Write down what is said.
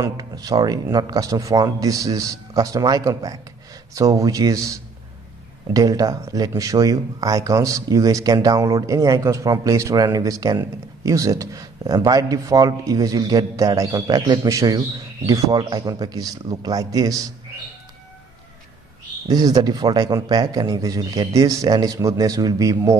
Sorry, not custom font, this is custom icon pack, so which is Delta. Let me show you icons. You guys can download any icons from Play Store and you guys can use it. By default you guys will get that icon pack. Let me show you. Default icon pack is look like this. This is the default icon pack and you guys will get this, and smoothness will be more.